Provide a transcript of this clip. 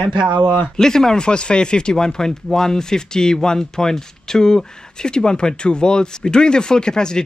Ampere hour. Lithium iron phosphate 51.1, 51.2, 51.2 volts. We're doing the full capacity.